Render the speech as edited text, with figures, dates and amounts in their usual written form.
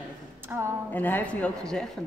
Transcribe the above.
Oh. En hij heeft nu ook gezegd van.